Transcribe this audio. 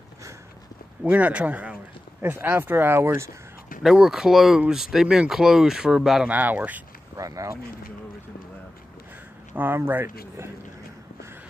We're not trying. It's after hours. They were closed. They've been closed for about an hour right now. We need to go over to the left. I'm right.